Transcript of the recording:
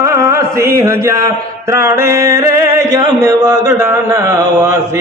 સિંહ જ્યાં ત્રાડે રે, અમે વગડાના વાસી.